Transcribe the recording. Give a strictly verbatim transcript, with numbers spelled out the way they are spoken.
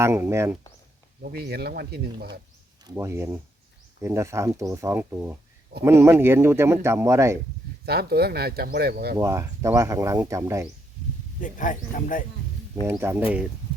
างนั่นแม่น หลวงพี่เห็นรางวัลที่หนึ่งบ่ครับ บ่เห็น เห็นแต่สามตัวสองตัว มันมันเห็นอยู่แต่มันจำบ่ได้ สามตัวตั้งนานจำไม่ได้บ่ครับ บ่แต่ว่าข้างหลังจำได้ เลขไทยจำได้ แม่นจำได้